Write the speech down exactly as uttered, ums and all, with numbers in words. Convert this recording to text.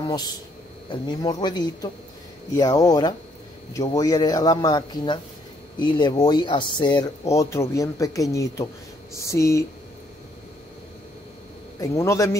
El mismo ruedito, y ahora yo voy a ir a la máquina y le voy a hacer otro bien pequeñito. Si en uno de mis